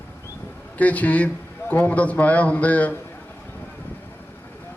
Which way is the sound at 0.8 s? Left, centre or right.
Centre.